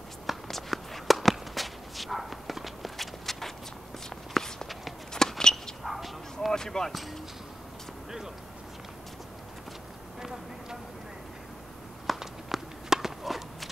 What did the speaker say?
Oh, too much. There you go.